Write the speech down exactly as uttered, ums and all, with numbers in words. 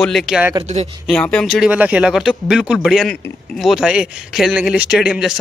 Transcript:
लेके आया करते थे। यहाँ पे हम चिड़ी वाला खेला करते, बिल्कुल बढ़िया वो था ये खेलने के लिए स्टेडियम जैसा।